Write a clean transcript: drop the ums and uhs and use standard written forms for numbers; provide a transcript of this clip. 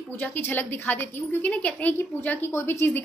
पूजा की झलक दिखा देती हूँ, क्योंकि ना कहते हैं कि पूजा की कोई भी चीज़।